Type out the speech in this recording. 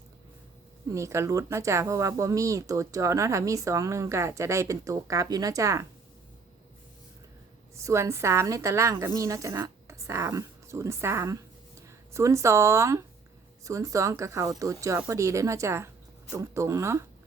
นี่ก็หลุดเนาะจ้ะเพราะว่าบ่มีตัวเจาะเนาะถ้ามี21ก็จะได้เป็นตัวกลับอยู่เนาะจ้ะ ส่วน3ในตารางก็มีเนาะจ้ะเนาะ3 0 3 02 02กับเขาตัวเจาะพอดีเลยเนาะจ้ะตรงๆเนาะ